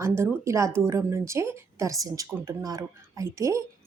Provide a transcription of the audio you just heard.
అందరూ ఇలా దూరం నుంచే దర్శించుకుంటున్నారు. అయితే.